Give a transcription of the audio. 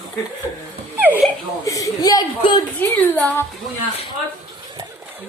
Jak Godzilla. Iwunia, chodź.